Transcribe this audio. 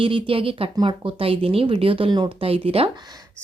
ಈ ರೀತಿಯಾಗಿ ಕಟ್ ಮಾಡ್ಕೋತಾ ಇದ್ದೀನಿ, ವಿಡಿಯೋದಲ್ಲಿ ನೋಡ್ತಾ ಇದ್ದೀರಾ.